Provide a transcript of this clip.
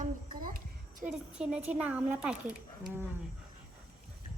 ఇక్కడ చూడు, చిన్న చిన్న ఆమ్ల ప్యాకెట్.